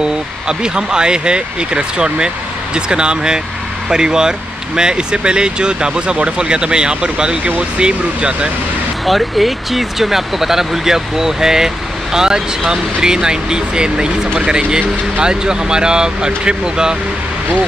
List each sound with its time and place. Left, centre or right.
0.0 s speech: right
9.0 s speech: centre